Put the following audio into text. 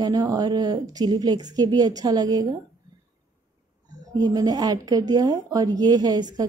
और chilli flakes के भी अच्छा लगेगा। ये मैंने ऐड कर दिया है और ये है इसका।